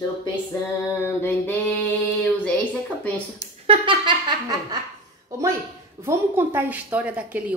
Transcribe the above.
Estou pensando em Deus, é isso que eu penso. Ô mãe, vamos contar a história daquele